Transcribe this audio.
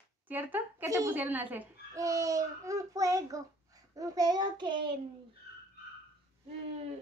¿Cierto? ¿Qué te pusieron a hacer? Un juego. Un juego que...